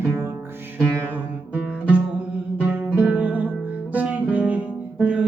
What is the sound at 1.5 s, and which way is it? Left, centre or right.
Music, centre.